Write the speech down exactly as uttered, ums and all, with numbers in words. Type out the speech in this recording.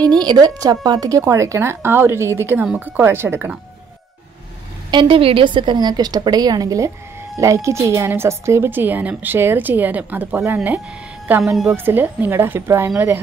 ഇനി ഇത് ചപ്പാത്തിക്ക് കുഴയ്ക്കണ ആ ഒരു രീതിക്ക് നമുക്ക് കുഴച്ചെടുക്കണം. എൻ്റെ വീഡിയോസൊക്കെ നിങ്ങൾക്ക് ഇഷ്ടപ്പെടുകയാണെങ്കിൽ ലൈക്ക് ചെയ്യാനും സബ്സ്ക്രൈബ് ചെയ്യാനും ഷെയർ ചെയ്യാനും അതുപോലെ തന്നെ കമൻറ്റ് ബോക്സിൽ നിങ്ങളുടെ അഭിപ്രായങ്ങൾ.